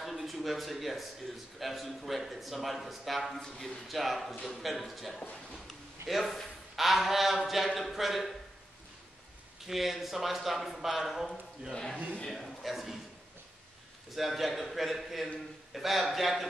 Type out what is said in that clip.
Absolutely true. Whoever said yes, it is absolutely correct that somebody can stop you from getting a job because your credit is jacked up. If I have jacked up credit, can somebody stop me from buying a home? Yeah. Yeah. That's easy. If I have jacked up credit, if I have jacked up